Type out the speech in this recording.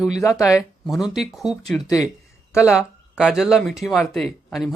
ठेवली जात आहे म्हणून ती खूप चिडते. कला काजलला मिठी मारते आणि.